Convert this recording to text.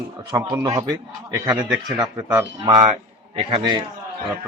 সম্পন্ন হবে। এখানে দেখছেন আপনি তার মা এখানে।